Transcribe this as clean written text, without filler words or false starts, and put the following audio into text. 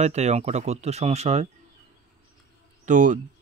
তাই অঙ্কটা করতে সমস্যা হয়। তো।